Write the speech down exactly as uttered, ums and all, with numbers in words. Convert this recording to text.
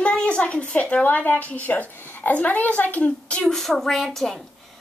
Many as I can fit. They're live action shows. As many as I can do for ranting.